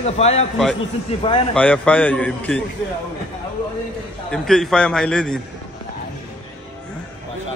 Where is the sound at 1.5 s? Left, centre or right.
Centre.